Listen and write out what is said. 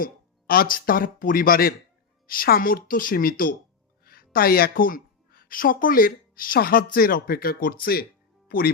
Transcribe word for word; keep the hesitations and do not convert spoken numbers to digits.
আজ তার পরিবারের সামর্থ্য সীমিত, তাই এখন সকলের সাহায্যের অপেক্ষা করছে পরিবার।